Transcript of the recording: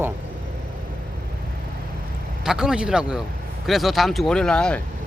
다 끊어지더라고요. 그래서 다음 주 월요일 날.